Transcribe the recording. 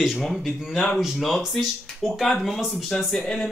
Vamos determinar os NOx. O cádmio é uma substância